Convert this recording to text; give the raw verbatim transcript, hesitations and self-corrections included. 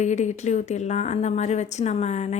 இட்லி ஊற்றிடலாம். அந்த மாதிரி வச்சு நம்ம.